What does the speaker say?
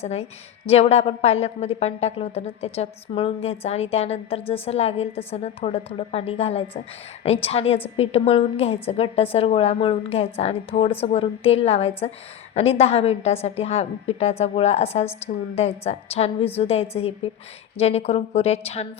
नाही. जेवढं आपण पालकमध्ये पाणी टाकलं होतं ना त्याच्यातच मळून घ्यायचं आणि त्यानंतर जसं लागेल तसं ना थोडं थोडं पाणी घालायचं आणि छान याचं पीठ मळून घ्यायचं, घट्टसर गोळा मळून घ्यायचा आणि थोडंसं वरून तेल लावायचं आणि 10 मिनिटासाठी हा पिठाचा गोळा असाच ठेवून द्यायचा. छान भिजू द्यायचं हे पीठ, जेणेकरून पुऱ्या छान.